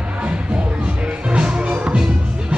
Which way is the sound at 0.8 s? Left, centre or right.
Right.